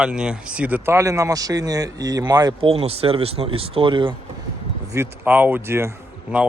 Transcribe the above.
Всі деталі на машині і має повну сервісну історію від Audi на.